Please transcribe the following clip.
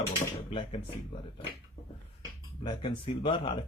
বলা হয়, black and silver, এটা black and silver. R.